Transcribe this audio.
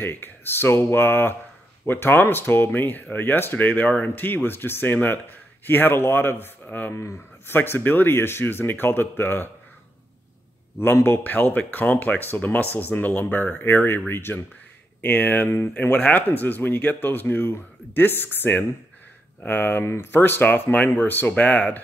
Take. So what Thomas told me yesterday, the RMT, was just saying that he had a lot of flexibility issues, and he called it the lumbopelvic complex, so the muscles in the lumbar area region. And what happens is when you get those new discs in, first off, mine were so bad.